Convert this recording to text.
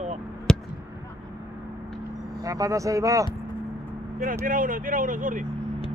Empata 6, va. Tira, tira uno, Jordi.